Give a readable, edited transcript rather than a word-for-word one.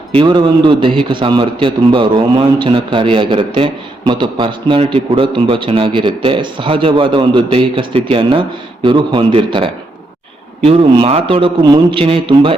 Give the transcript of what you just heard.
ಇವರ ಒಂದು ದೈಹಿಕ ಸಾಮರ್ಥ್ಯ ತುಂಬ ರೋಮಾಂಚನಕಾರಿಯಾಗಿರುತ್ತೆ ಮತ್ತು ಪರ್ಸನಾಲಿಟಿ ಕೂಡ ತುಂಬ ಚೆನ್ನಾಗಿರುತ್ತೆ. ಸಹಜವಾದ ಒಂದು ದೈಹಿಕ ಸ್ಥಿತಿಯನ್ನು ಇವರು ಹೊಂದಿರ್ತಾರೆ. ಇವರು ಮಾತಾಡೋಕ್ಕೂ ಮುಂಚೆನೇ ತುಂಬ.